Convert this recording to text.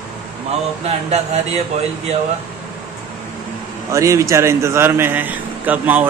माओ अपना अंडा खा रही है बॉईल किया हुआ, और ये बेचारा इंतज़ार में है कब माओ।